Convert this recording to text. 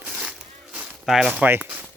ตายละคอย